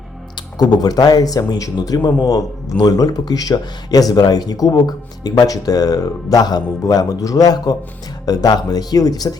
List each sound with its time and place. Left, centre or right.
0.6 s speech: left
2.0 s speech: left